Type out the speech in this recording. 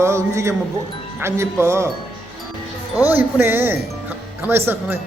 움직이면 뭐, 안 예뻐. 이쁘네. 가만히 있어, 가만히.